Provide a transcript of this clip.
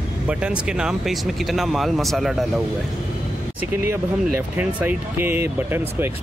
Buttons के नाम पे इसमें कितना माल मसाला डाला हुआ है। बेसिकली अब हम left hand side के बटन्स को।